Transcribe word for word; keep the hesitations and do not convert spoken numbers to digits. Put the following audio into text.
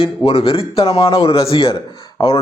ஒரு வெறித்தனமான ஒரு ரசிகர். அவரோட.